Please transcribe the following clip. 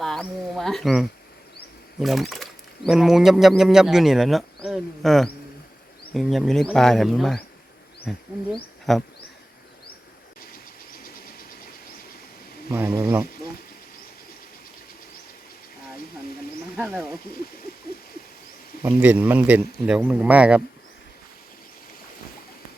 ปลาหมูมา นี่เรามันหมูยับยับยับยับอยู่นี่แหละเนาะ เออนี่ เออ ยับยับอยู่ในป่าแหละมันมา นั่นดิ ครับ มาแล้วพี่น้อง ปลาอยู่หันกันได้มาแล้ว มันเว้นมันเว้นเดี๋ยวมันก็มาครับ